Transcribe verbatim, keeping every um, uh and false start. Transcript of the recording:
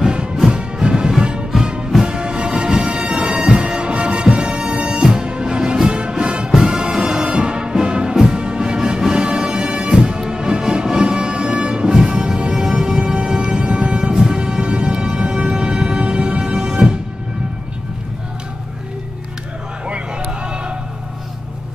(no speech)